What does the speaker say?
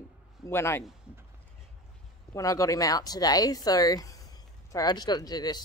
When I got him out today. So, sorry, I just got to do this.